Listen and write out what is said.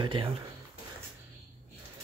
Go down.